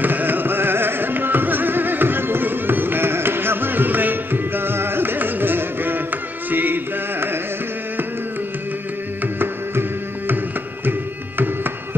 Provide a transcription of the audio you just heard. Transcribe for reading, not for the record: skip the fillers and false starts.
(no speech)